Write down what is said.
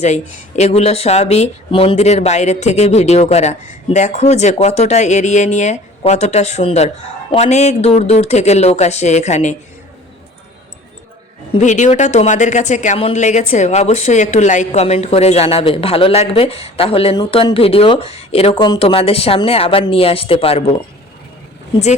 যাই। এগুলো সবই মন্দিরের বাইরে থেকে ভিডিও করা। দেখো যে কতটা এরিয়া নিয়ে কতটা সুন্দর, অনেক দূর দূর থেকে লোক আসে এখানে। ভিডিওটা তোমাদের কাছে কেমন লেগেছে অবশ্যই একটু লাইক কমেন্ট করে জানাবে। ভালো লাগবে তাহলে নূতন ভিডিও এরকম তোমাদের সামনে আবার নিয়ে আসতে পারবো। যে।